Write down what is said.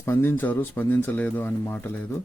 స్పందించారు, స్పందించలేదు అని మాట లేదు.